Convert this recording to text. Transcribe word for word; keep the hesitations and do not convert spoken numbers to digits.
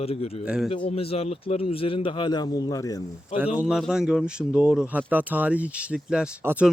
Görüyorum. Evet. Ve o mezarlıkların üzerinde hala mumlar yanıyor. Ben Adamların- onlardan görmüştüm, doğru. Hatta tarihi kişilikler atıyorum.